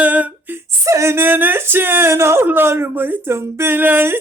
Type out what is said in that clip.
Senin için ağlar mıydım bileydim.